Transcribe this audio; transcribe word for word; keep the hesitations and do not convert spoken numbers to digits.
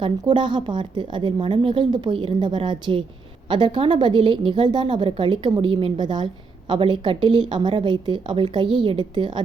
கண்கூடாக பார்த்து அதில் மனம் நெகிழ்ந்து போய் இருந்தவராச்சே. அதற்கான பதிலை நிகழ்தான் அவருக்கு அளிக்க முடியும் என்பதால் அவளை கட்டிலில் அமர வைத்து அவள் கையை எடுத்து.